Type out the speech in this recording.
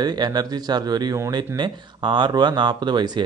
Energy charge ഒരു യൂണിറ്റിന് 6 രൂപ 40 പൈസയായിരിക്കും.